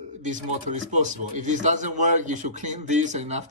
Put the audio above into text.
this motor is possible. If this doesn't work, you should clean this, and after.